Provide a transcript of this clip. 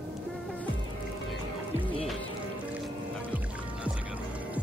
There you go. Ooh, that feels good. That's a good one.